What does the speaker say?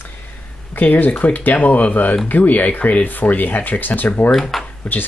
Okay, here's a quick demo of a GUI I created for the Hatric sensor board, which is